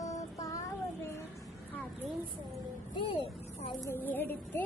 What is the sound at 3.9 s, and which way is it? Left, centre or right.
Speech, left.